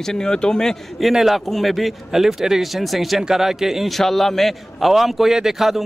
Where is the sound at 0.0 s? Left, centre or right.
Centre.